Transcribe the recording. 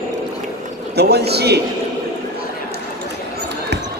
더원 씨.